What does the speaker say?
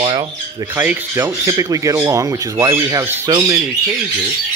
While the caiques don't typically get along, which is why we have so many cages.